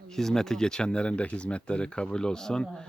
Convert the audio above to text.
Hizmeti geçenlerin de hizmetleri kabul olsun.